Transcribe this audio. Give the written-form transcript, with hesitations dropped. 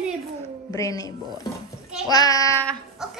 Brenebon. Wah.